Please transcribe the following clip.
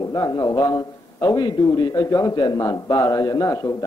လငဝ်ႈႁွင်ႈ ဢဝိတူႇရီႇ ဢၵျွင်းၸႅတ်ႈမၢၼ်ႇ ပႃႇရႃႇယၼသုတ်ႉတ